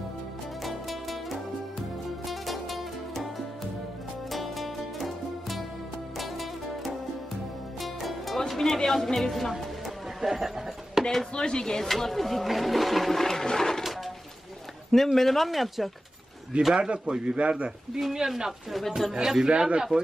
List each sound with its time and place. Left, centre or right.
0.7 s music: centre
4.3 s music: centre
9.5 s a sound: centre
11.3 s speech: left
11.9 s speech: centre
14.9 s speech: centre
16.5 s a man's voice: right
18.1 s speech: centre
18.7 s speech: centre
19.5 s a man's voice: right